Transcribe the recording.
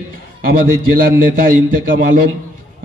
আমাদের জেলার নেতা ইন্তেখাব আলম।